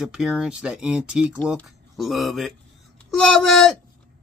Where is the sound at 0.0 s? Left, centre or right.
Centre.